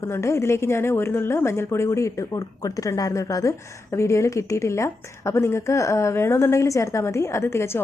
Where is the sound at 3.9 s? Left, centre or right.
Left.